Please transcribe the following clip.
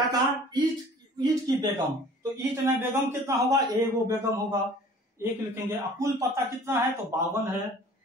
क्या कहा? ईंट की बेगम, तो ईंट में बेगम कितना होगा? एक वो बेगम होगा, एक लिखेंगे। और कुल पत्ता कितना है? तो 52 है।